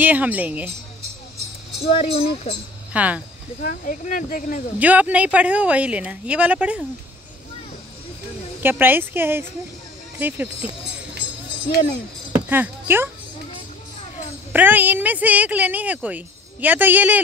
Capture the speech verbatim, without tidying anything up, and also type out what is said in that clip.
ये हम लेंगे। You are unique. हाँ। देखा, एक मिनट देखने दो। जो आप नहीं पढ़े हो वही लेना। ये वाला पढ़े हो? क्या प्राइस क्या है इसमें? Three fifty. ये नहीं। हाँ, क्यों प्रणव, इनमें से एक लेनी है कोई, या तो ये ले।